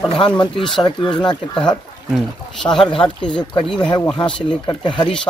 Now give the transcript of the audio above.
प्रधानमंत्री सड़क योजना के तहत साहर घाट के जो करीब है वहां से लेकर के हरी।